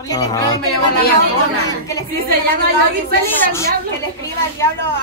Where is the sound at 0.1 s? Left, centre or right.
Centre.